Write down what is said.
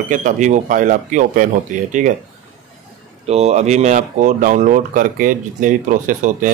के तभी वो फाइल आपकी ओपन होती है, ठीक है। तो अभी मैं आपको डाउनलोड करके जितने भी प्रोसेस होते हैं।